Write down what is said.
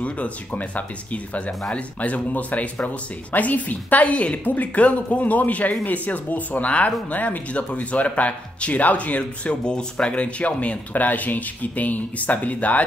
Antes de começar a pesquisa e fazer análise, mas eu vou mostrar isso pra vocês. Mas enfim, tá aí ele publicando com o nome Jair Messias Bolsonaro, né, a medida provisória para tirar o dinheiro do seu bolso para garantir aumento pra gente que tem estabilidade.